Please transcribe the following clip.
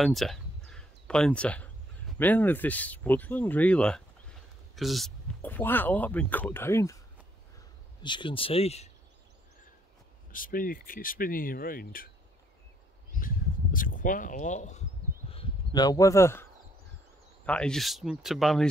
Plenty, plenty. Mainly this woodland really, because there's quite a lot been cut down, as you can see. Keep spinning around. There's quite a lot. Now whether that is just to manage